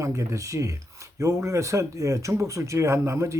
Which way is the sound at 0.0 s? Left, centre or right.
Right.